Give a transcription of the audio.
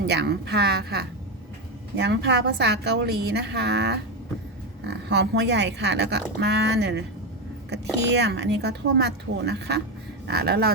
หยางพาค่ะ หยางพาภาษาเกาหลีนะคะ หอมหัวใหญ่ค่ะ แล้วก็มาเนี่ย กระเทียม อันนี้ก็ทั่วมาถูนะคะแล้วเรา